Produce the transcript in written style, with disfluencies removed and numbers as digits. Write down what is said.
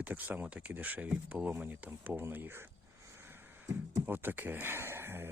Так само такі дешеві, поломані, там повно їх. От таке.